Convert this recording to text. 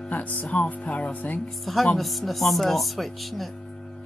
That's half power, I think. It's the homelessness switch, isn't it?